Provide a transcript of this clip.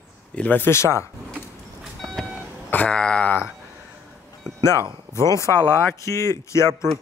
Ele vai fechar. Ah. Não, vamos falar que é por